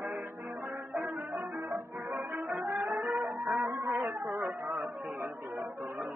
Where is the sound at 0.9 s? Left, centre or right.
Right.